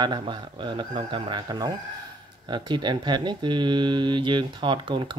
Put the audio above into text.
ណាស់បាទនៅក្នុងកាមេរ៉ា Canon Kid and Pet នេះគឺយើងថតកូន។